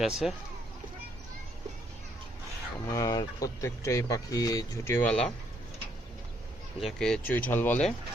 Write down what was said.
আছে আমার প্রত্যেকটাই পাখি ঝুটিওয়ালা, যাকে চুইঠাল বলে।